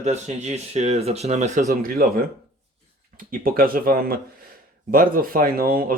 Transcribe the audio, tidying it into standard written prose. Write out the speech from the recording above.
Serdecznie dziś zaczynamy sezon grillowy i pokażę Wam bardzo fajną,